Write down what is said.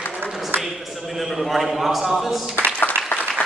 State Assemblymember Marty Block's office.